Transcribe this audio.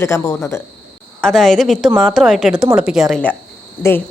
എടുക്കാൻ പോകുന്നത്. അതായത് വിത്ത് മാത്രമായിട്ട് എടുത്ത് മുളപ്പിക്കാറില്ല. ദേ.